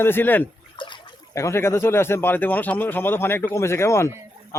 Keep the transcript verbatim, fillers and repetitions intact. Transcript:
ছিলেন, এখন সেখানে চলে আসছেন বাড়িতে। মানুষ সমাজে পানি একটু কমেছে, কেমন?